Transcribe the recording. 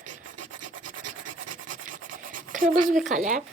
Kırmızı bir kalem.